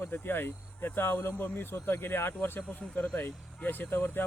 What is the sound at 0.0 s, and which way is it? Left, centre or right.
Speech, left.